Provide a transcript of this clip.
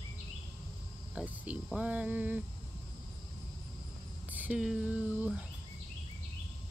Let's see, 1, 2,